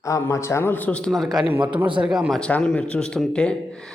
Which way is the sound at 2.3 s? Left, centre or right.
Centre.